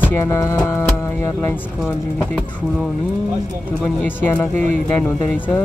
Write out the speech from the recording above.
एसियाना एयरलाइन्सको अलिकति ठुलो हुने, त्यो पनि एसियानाकै ल्यान्ड हुँदो रहेछ।